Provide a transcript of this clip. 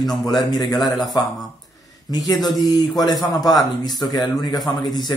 Di non volermi regalare la fama. Mi chiedo di quale fama parli, visto che l'unica fama che ti sia